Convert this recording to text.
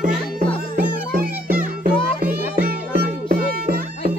(no speech)